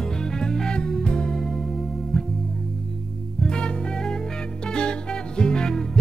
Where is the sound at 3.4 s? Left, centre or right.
Left.